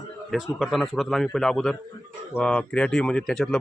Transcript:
Rescue करताना सुरुवातीला आम्ही पहिले अगोदर क्रिएटिव्ह म्हणजे त्याच्यातलं.